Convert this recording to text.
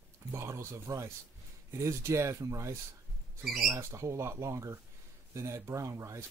bottles of rice. It is jasmine rice, so it'll last a whole lot longer than that brown rice.